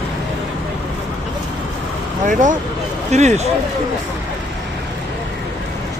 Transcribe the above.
আর এটা 30।